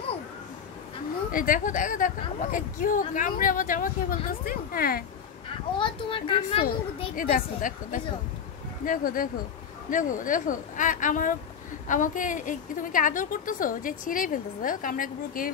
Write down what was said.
এই দেখো দেখো দেখো, আমাকে কি কামড়ে আমার জামা খেয়ে ফেলতেছে। হ্যাঁ, ও তোমার দেখছো? এই দেখো দেখো দেখো দেখো দেখো দেখো দেখো, আমাকে তুমি কি আদর করতেছো যে ছিঁড়েই ফেলতেছো? দেখো কামড়ে পুরো খেয়ে।